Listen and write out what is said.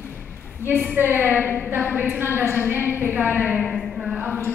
Este, dacă vreți, un angajament pe care am început.